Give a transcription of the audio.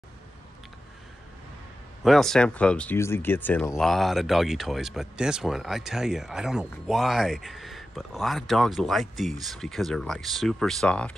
Well, Sam's Club usually gets in a lot of doggy toys, but this one, I tell you, I don't know why, but a lot of dogs like these because they're like super soft.